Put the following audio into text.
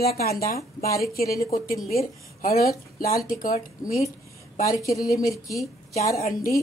कांदा, बारीक चिरलेली कोथिंबीर, हळद, लाल तिखट, मीठ, बारीक चिरलेली मिरची, 4 अंडी.